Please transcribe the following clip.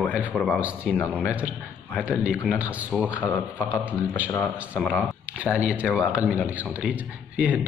1064 نانومتر، وهذا اللي كنا نخصصوه فقط للبشرة السمراء. الفعالية تاعو أقل من الألكسندريت. فيه.